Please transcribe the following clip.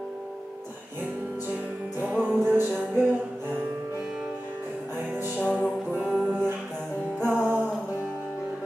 他眼睛透得像月亮，可爱的笑容不掩尴尬。